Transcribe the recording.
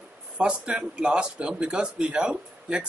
First and last term, because we have x